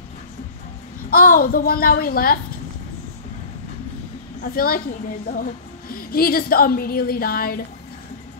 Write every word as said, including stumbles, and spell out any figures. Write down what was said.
Oh, the one that we left? I feel like he did, though. He just immediately died.